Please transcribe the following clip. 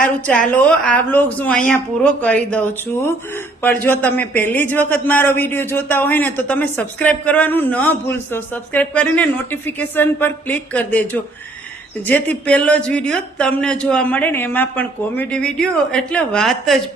સારું, ચાલો, આ વ્લોગ્સ હું અહીંયા પૂરો કરી દઉં છું. પણ જો તમે પહેલી જ વખત મારો વિડીયો જોતા હોય ને, તો તમે સબસ્ક્રાઈબ કરવાનું ન ભૂલશો. સબસ્ક્રાઈબ કરીને નોટિફિકેશન પર ક્લિક કરી દેજો, જેથી પહેલો જ વિડીયો તમને જોવા મળે ને એમાં પણ કોમેડી વિડીયો એટલે વાત જ.